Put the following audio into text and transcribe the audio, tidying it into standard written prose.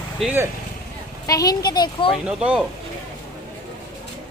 ठीक है, पहन के देखो। पहनो तो।